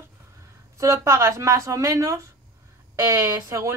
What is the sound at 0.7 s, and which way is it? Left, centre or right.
Speech, right.